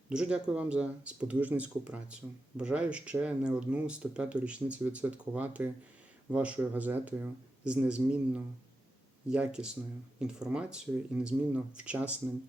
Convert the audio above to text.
Дуже дякую вам за сподвижницьку працю. Бажаю ще не одну 105-ту річницю відсвяткувати вашою газетою з незмінно якісною інформацією і незмінно вчасним.